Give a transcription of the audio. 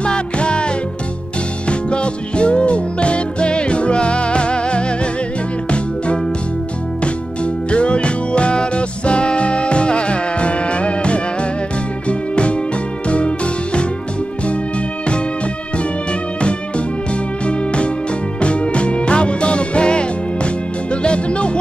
My kite, 'cause you made things right. Girl, you out of sight. I was on a path that led to nowhere.